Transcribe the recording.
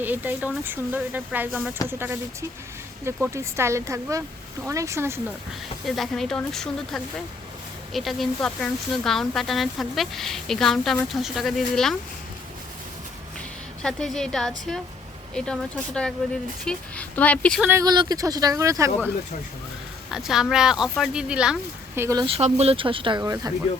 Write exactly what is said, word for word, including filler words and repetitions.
এটা এটা অনেক সুন্দর, এটার প্রাইস আমরা ছশো টাকা দিচ্ছি। যে কোটি স্টাইলে থাকবে, অনেক সুন্দর সুন্দর। এই দেখেন, এটা অনেক সুন্দর থাকবে। এটা কিন্তু আপনার অনেক সুন্দর গাউন প্যাটার্নের থাকবে। এই গাউনটা আমরা ছশো টাকা দিয়ে দিলাম। সাথে যে এটা আছে, এটা আমরা ছশো টাকা করে দিয়ে দিচ্ছি। তো ভাই, পিছনেরগুলো কি ছশো টাকা করে থাকবে? আচ্ছা, আমরা অফার দিয়ে দিলাম, এগুলো সবগুলো ছশো টাকা করে থাকবে।